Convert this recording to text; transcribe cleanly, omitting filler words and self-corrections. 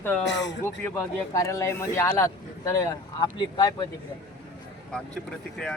उपविभागीय कार्यालयामध्ये आलात तर आपली काय प्रतिक्रिया? आमची प्रतिक्रिया.